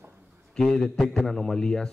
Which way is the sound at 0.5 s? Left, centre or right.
Centre.